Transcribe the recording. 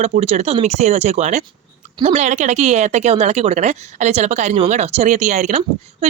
കൂടെ പൊടിച്ചെടുത്ത് ഒന്ന് മിക്സ് ചെയ്ത് വെച്ചേക്കുവാണ്. നമ്മൾ ഇടയ്ക്കിടയ്ക്ക് ഈ ഏത്തയ്ക്ക ഒന്ന് ഇളക്കി കൊടുക്കണേ, അല്ലെങ്കിൽ ചിലപ്പോൾ കരിഞ്ഞു പോകും കേട്ടോ. ചെറിയ തീയായിരിക്കണം. ഒരു